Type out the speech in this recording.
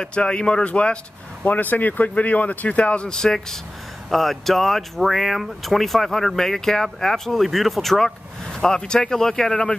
At eMotors West. Want to send you a quick video on the 2006 Dodge Ram 2500 Mega Cab. Absolutely beautiful truck. If you take a look at it, I'm going to